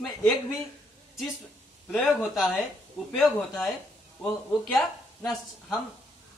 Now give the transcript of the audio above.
में एक भी चीज प्रयोग होता है, उपयोग होता है, वो क्या ना हम।